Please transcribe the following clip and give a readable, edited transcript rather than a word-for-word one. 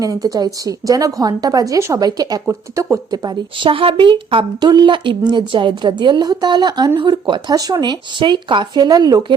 নিতে চাইছি, যেন ঘন্টা বাজিয়ে সবাইকে একত্রিত করতে পারি। সাহাবী আব্দুল্লাহ ইবনে জায়েদ রাদিয়াল্লাহু তাআলা আনহুর কথা শুনে সেই কাফেলার লোকেরা